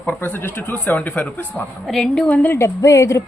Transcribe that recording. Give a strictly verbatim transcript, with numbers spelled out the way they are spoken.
Price just two seventy five rupees మాత్రమే. రెండు వందల డెబ్బై ఐదు.